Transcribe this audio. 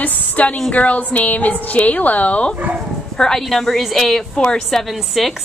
This stunning girl's name is J-Lo. Her ID number is A476.